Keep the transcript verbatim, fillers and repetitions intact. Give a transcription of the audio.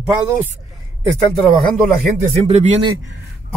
Están trabajando, la gente siempre viene.